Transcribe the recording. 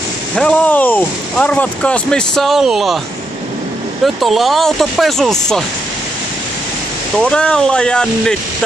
Hello! Arvatkaas missä ollaan. Nyt ollaan autopesussa. Todella jännittää.